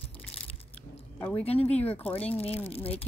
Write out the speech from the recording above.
Are we going to be recording me making?